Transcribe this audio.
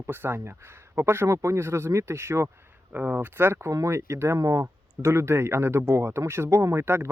Писання. По-перше, ми повинні зрозуміти, що в церкву ми йдемо до людей, а не до Бога, тому що з Богом ми і так.